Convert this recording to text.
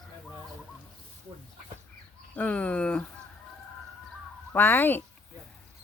เออ ไว้